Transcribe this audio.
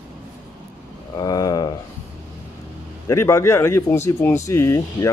Jadi banyak lagi fungsi-fungsi yang